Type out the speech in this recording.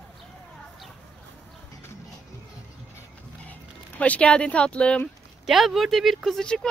Hoş geldin tatlım. Gel, burada bir kuzucuk var.